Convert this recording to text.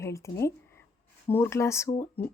ಹೇಳ್ತೀನಿ. 3 ಗ್ಲಾಸು.